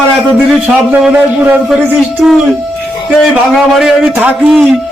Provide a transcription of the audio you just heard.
এতদিনের স্বপ্ন মনে হয় পূরণ করেছিস তুই। এই ভাঙা বাড়ি আমি থাকি।